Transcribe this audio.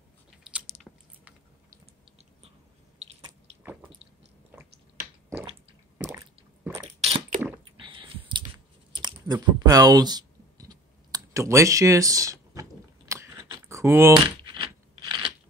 The Propel's delicious, cool.